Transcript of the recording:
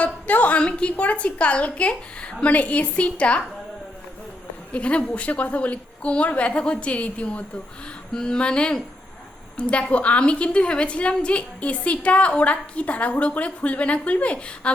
সত্ত্বেও আমি কি করেছি কালকে, মানে এসিটা, এখানে বসে কথা বলি, কোমর ব্যথা করছে রীতিমতো। মানে দেখো, আমি কিন্তু ভেবেছিলাম যে এসিটা ওরা কি তাড়াহুড়ো করে খুলবে না খুলবে।